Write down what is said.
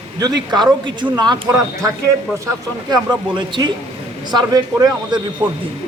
যদি কারো কিছু না করার থাকে, প্রশাসনকে আমরা বলেছি সার্ভে করে আমাদের রিপোর্ট দিন।